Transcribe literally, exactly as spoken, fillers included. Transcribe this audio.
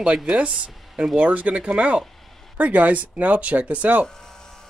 Like this, and water's gonna come out. All right guys, now check this out.